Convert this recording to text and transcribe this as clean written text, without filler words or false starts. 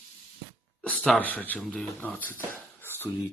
Старша, ніж 19 століття.